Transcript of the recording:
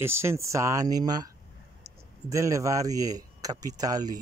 E senza anima delle varie capitali.